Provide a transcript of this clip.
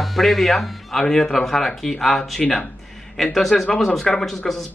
Previa a venir a trabajar aquí a China. Entonces vamos a buscar muchas cosas.